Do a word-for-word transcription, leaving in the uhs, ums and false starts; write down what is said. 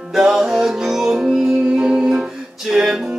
Đã nhuốm trên.